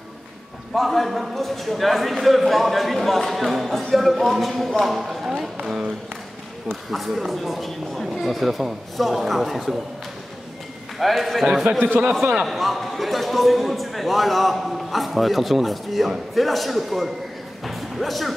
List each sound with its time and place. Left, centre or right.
0.7 s a man's voice: centre
6.9 s a man's voice: centre
11.0 s a man's voice: centre
11.8 s a man's voice: right
12.4 s a man's voice: centre